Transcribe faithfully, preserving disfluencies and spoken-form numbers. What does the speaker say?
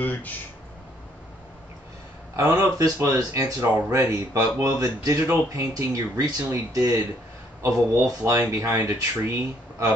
I don't know if this was answered already, but will the digital painting you recently did of a wolf lying behind a tree uh,